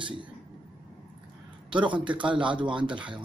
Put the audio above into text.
طرق انتقال العدوى عند الحيوانات.